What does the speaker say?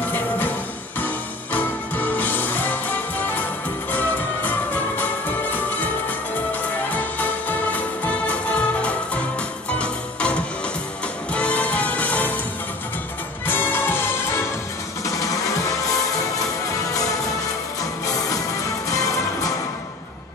Can do.